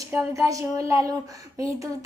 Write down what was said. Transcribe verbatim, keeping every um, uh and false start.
Kavika Shiv Lalu.